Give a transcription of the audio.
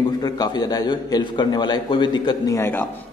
Booster काफ़ी ज़्यादा है जो हेल्प करने वाला है, कोई भी दिक्कत नहीं आएगा।